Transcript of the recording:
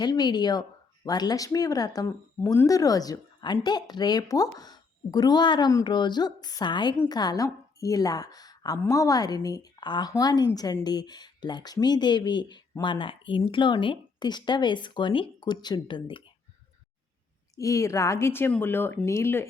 Video Varalakshmi వ్రతం ముందు రోజు అంటే రేపు గురువారం రోజు సాయంకాలం ఇలా అమ్మవారిని ఆహ్వానించండి. లక్ష్మీదేవి మన ఇంట్లోనే తిష్ట వేసుకొని కూర్చుంటుంది. ఈ రాగి చెంబులో నీళ్లు.